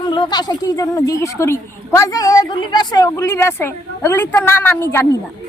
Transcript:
লোক আসে কি জন্য জিজ্ঞেস করি, কয় যে এগুলি বেসে ওগুলি বেসে, এগুলি তো নাম আমি জানি না।